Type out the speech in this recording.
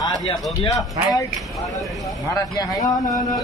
મારા ત્યાં.